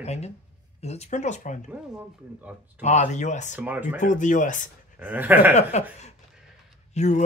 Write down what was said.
Penguin? Is it Sprint or Sprind? Well, Ah, the US. We Tomato, tomato. pulled the US.